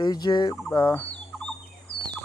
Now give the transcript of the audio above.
এই যে।